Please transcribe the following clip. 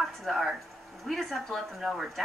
To the Ark. We just have to let them know we're down.